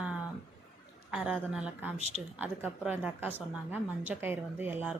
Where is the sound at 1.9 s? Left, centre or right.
Right.